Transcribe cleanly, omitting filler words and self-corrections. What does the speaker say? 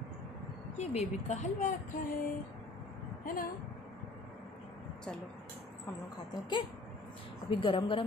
ये बेबी का हलवा रखा है, है ना। चलो हम लोग खाते हैं। ओके, अभी गरम गरम।